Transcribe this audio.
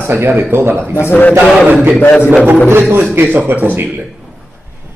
Allá de todas las dificultades, lo concreto es que eso fue posible.